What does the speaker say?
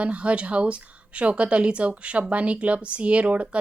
Haj house, Shaukat Ali Chowk, Shabbani club, CA road.